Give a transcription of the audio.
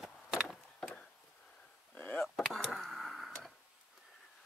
Yep.